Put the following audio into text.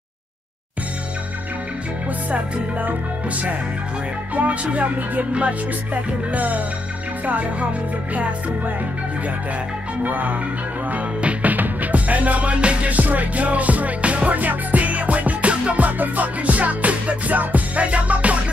What's up, D-Lo? What's happening, Grip? Why don't you help me give much respect and love to all the homies that passed away? You got that rah, rah. And now my niggas straight gone. Pronounced dead when he took a motherfucking shot to the dome. And now my partner.